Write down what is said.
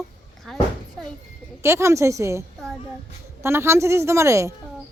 কে খামচাইছে? তা না খামচে দিছে তোমারে?